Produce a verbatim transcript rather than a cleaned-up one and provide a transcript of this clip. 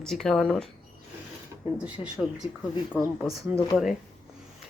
সবজি খাওয়ানোর, কিন্তু সে সবজি খুবই কম পছন্দ করে।